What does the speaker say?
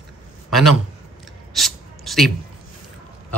Manong. Steve.